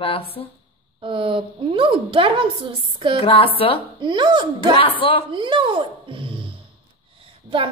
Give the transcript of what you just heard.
Grasă? Nu, doar v-am spus că... Grasă? Nu, doar... Grasă? Nu! V-am